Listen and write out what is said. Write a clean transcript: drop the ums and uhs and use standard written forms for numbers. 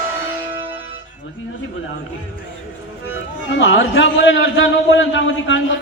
હજી નથી બધા આવતી. આમાં અડધા બોલે ને અડધા ન બોલે ને ત્યાં સુધી કાન.